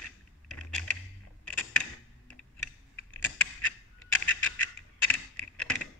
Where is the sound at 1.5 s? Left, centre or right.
Centre.